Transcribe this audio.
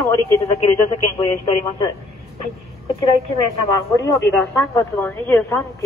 も降りていただける乗車券ご用意しております。はい、こちら1名様、ご利用日が3月の23日。